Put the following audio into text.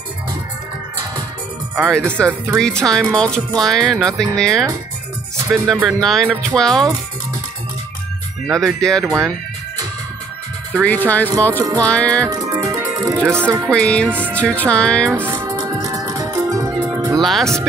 All right, this is a 3-time multiplier. Nothing there. Spin number 9 of 12. Another dead one. 3 times multiplier. Just some queens. 2 times. Last spin.